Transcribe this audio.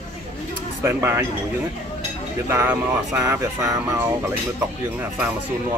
Stand by ជាមួយយើងវាដើរមកអាសាវាអាសាមកកន្លែងមើលតុកយើងអាសាមកសួរនាំ។